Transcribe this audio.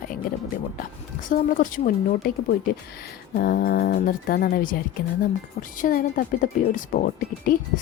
ഭയങ്കര ബുദ്ധിമുട്ടാണ്. സോ നമ്മൾ കുറച്ച് മുന്നോട്ടേക്ക് പോയിട്ട് നിർത്താമെന്നാണ് വിചാരിക്കുന്നത്. നമുക്ക് കുറച്ച് നേരം തപ്പി തപ്പി ഒരു സ്പോട്ട് കിട്ടി.